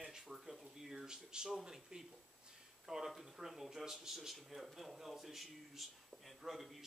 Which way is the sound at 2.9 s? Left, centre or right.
Centre.